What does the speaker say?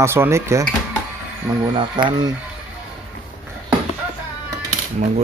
Panasonic ya, menggunakan.